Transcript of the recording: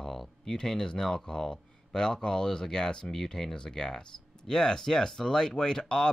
Butane is an alcohol, but alcohol is a gas and butane is a gas. Yes, yes, the lightweight.